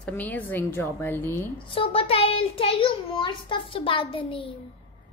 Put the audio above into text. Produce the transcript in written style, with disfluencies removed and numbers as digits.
Amazing job, Ali. So, but I will tell you more stuff about the name.